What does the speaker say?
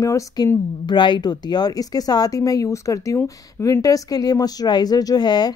और skin bright होती है। और इसके साथ ही मैं यूज़ करती हूँ विंटर्स के लिए मॉइस्चराइज़र जो है।